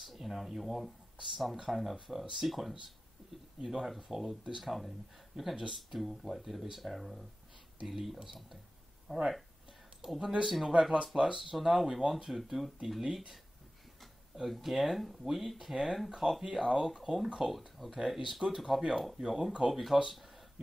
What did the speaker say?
You know, you want some kind of sequence. You don't have to follow this kind of name. You can just do like database error, delete or something. All right, open this in Notepad++. So now we want to do delete. Again, we can copy our own code. Okay, it's good to copy your own code because